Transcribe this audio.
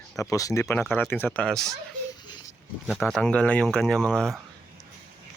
Tapos hindi pa nakarating sa taas, natatanggal na yung kanyang mga.